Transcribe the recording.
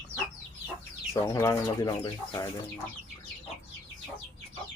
สองลังเนาะพี่น้องเด้อ ขายได้